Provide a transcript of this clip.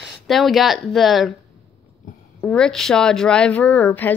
Then we got the rickshaw driver or